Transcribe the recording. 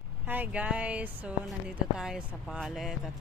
Hi guys! So, nandito tayo sa Palette at